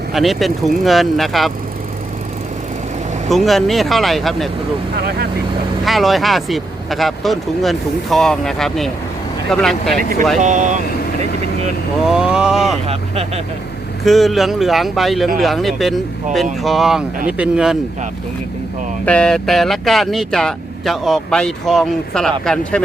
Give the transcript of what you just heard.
อันนี้เป็นถุงเงินนะครับ ถุงเงินนี่เท่าไหร่ครับเนี่ยคุณลุง 550ครับ 550นะครับ ต้นถุงเงินถุงทองนะครับนี่กำลังแตกสวย อันนี้จะเป็นทอง อันนี้จะเป็นเงิน อ๋อ นี่ครับ คือเหลืองเหลืองๆใบเหลืองเหลืองๆนี่เป็นทอง อันนี้เป็นเงิน ครับถุงเงินถุงทอง แต่ละก้านนี่จะออกใบทองสลับกันใช่ไหม